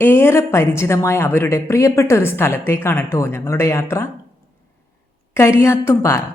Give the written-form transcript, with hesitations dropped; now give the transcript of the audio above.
ഏറെ പരിചിതമായ അവരുടെ പ്രിയപ്പെട്ട ഒരു സ്ഥലത്തേക്കാണ് കേട്ടോ ഞങ്ങളുടെ യാത്ര. കരിയാത്തുംപാറ.